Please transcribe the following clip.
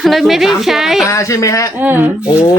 เลยไม่ได้ใช้ ตาใช่ไหมฮะ เออ โอ้